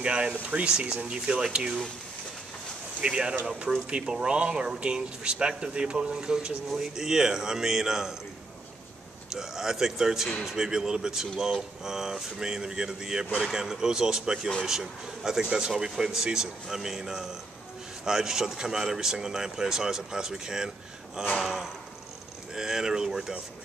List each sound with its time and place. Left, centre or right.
0.0 s speech: right
3.0 s speech: centre
9.3 s speech: centre
22.5 s speech: centre